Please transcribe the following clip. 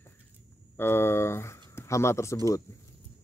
hama tersebut.